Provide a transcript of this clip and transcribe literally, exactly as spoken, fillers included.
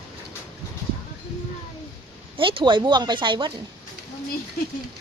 เฮ้ย ถ้วยบ่วงไปใส่เบิด บ่มี.